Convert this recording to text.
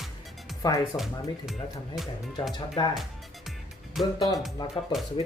ไฟส่งมาไม่ถึงแล้วทำให้แผงวงจรช็อตได้ เบื้องต้นเราก็เปิดสวิตช์